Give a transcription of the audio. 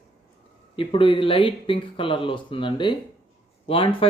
ఇప్పుడు ఇది light pink కలర్లో వస్తుందండి. 0.5.